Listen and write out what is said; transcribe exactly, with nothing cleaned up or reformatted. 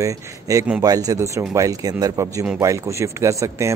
एक मोबाइल से दूसरे मोबाइल के अंदर पबजी मोबाइल को शिफ्ट कर सकते हैं।